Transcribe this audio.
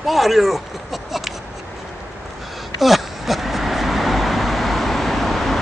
Mario!